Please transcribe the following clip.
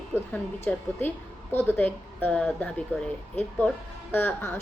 প্রধান বিচারপতির পদত্যাগ দাবি করে। এরপর।